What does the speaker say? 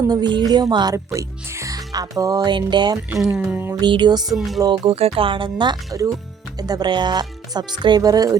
ഒന്ന് വീഡിയോ മാറിപ്പോയി. അപ്പോൾ എന്റെ വീഡിയോസും വ്ളോഗും ഒക്കെ കാണുന്ന ഒരു എന്താ പറയുക സബ്സ്ക്രൈബർ.